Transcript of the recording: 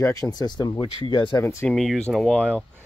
Injection system, which you guys haven't seen me use in a while.